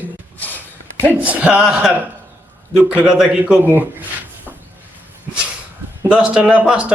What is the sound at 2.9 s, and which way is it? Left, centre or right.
Speech, centre.